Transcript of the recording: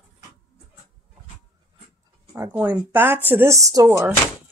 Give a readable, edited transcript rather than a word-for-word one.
are going back to this store.